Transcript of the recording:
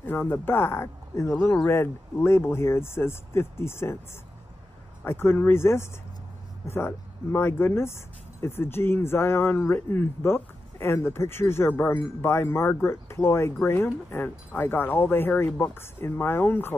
And on the back, in the little red label here, it says 50 cents. I couldn't resist. I thought, my goodness, it's a Jean Zion written book, and the pictures are by Margaret Ploy Graham, and I got all the Harry books in my own collection.